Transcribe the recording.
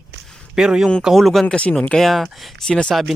Pero yung kahulugan kasi nun, kaya sinasabi.